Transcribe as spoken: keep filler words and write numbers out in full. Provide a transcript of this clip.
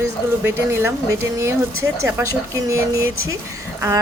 মরিচগুলো বেটে নিলাম। বেটে নিয়ে হচ্ছে চাপা শুটকি নিয়ে নিয়েছি। আর।